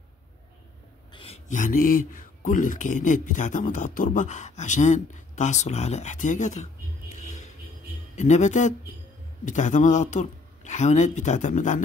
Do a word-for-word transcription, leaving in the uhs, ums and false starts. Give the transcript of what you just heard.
يعني إيه؟ كل الكائنات بتعتمد على التربة عشان تحصل على احتياجاتها. النباتات بتعتمد على التربة، الحيوانات بتعتمد على.